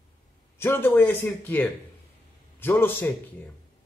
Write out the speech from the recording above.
Yo no te voy a decir quién, yo lo sé quién.